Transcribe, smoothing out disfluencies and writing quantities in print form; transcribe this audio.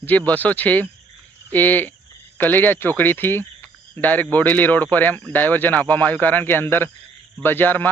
જે બસો છે એ કલેડિયા ચોકડીથી ડાયરેક્ટ બોડેલી રોડ પર એમ ડાયવર્ઝન આપવામાં આવ્યું, કારણ કે અંદર બજારમાં.